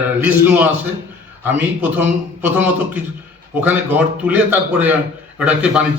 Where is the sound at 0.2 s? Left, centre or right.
Centre.